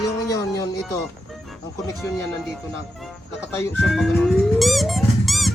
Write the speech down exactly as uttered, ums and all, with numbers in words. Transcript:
Yung yun, yun, ito. Ang connection niya nandito na. Nakatayo siya pag ganun.